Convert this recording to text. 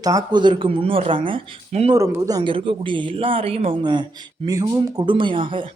தாக்குவதற்கு முன் வர்றாங்க. முன் வரும்போது அங்கே இருக்கக்கூடிய எல்லாரையும் அவங்க மிகவும் கொடுமையாக.